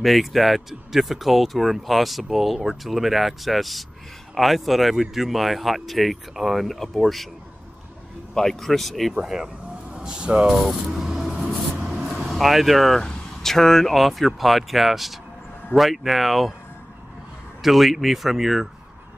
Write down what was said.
Make that difficult or impossible or to limit access, I thought I would do my hot take on abortion by Chris Abraham. So either turn off your podcast right now, delete me from your